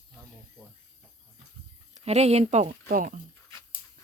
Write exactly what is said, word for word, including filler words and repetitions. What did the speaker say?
ห้าโมงกว่า ให้ได้เห็นป่องป่อง